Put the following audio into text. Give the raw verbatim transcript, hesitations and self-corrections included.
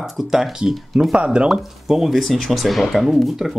Gráfico tá aqui no padrão, vamos ver se a gente consegue colocar no Ultra.